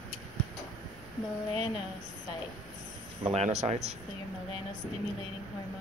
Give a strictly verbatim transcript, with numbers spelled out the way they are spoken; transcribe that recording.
Melanocytes. Melanocytes? So your melanostimulating hormone.